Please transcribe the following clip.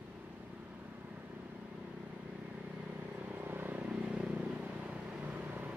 (no speech)